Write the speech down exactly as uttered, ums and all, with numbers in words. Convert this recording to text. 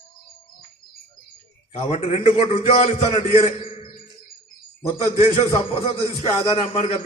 కాబట్టి రెండు కోట్ల ఉద్యోగాలు ఇస్తానండి ఇయరే. మొత్తం దేశం సంపద తీసుకుని ఆదాని అంబానీ.